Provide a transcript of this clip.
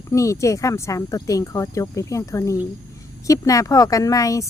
นี่เจคำสามตัวเต็งขอจบไปเพียงเท่านี้ คลิปหน้าพ้อกันใหม่